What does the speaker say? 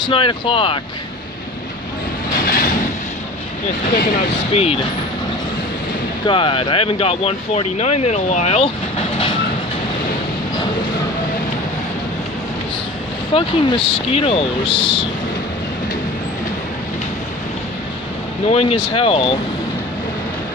It's 9 o'clock. It's picking up speed. God, I haven't got 149 in a while. Fucking mosquitoes. Annoying as hell.